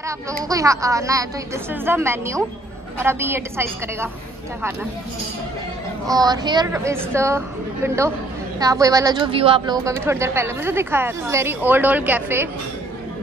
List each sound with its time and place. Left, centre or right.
0.0 s speech: centre
6.0 s speech: centre